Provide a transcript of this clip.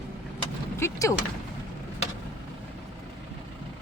ചുച്ചു.